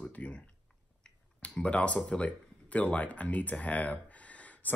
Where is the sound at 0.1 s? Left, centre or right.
Left.